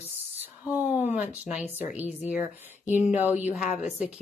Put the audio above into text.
So much nicer, easier. You know you have a secure